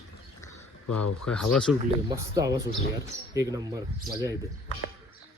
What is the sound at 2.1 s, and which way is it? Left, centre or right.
Speech, centre.